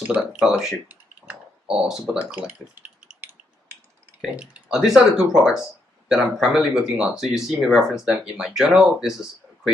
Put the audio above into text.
SuperDuck Fellowship or SuperDuck Collective. Okay, these are the two products that I'm primarily working on. So you see me reference them in my journal. This is